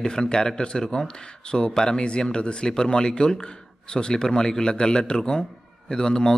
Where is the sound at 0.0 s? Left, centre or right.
Left.